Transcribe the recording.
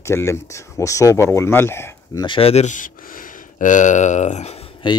اتكلمت. والصوبر والملح النشادر هي.